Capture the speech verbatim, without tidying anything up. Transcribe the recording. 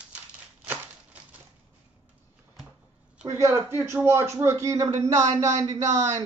We've got a Future Watch rookie, number to nine ninety-nine,